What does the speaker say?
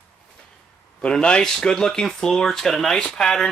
But a nice, good looking floor. It's got a nice pattern.